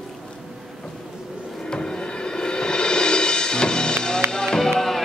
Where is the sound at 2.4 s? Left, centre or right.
Left.